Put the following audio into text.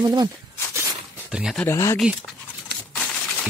Teman-teman, ternyata ada lagi.